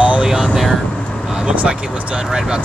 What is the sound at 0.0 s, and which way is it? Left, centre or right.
Vehicle, right.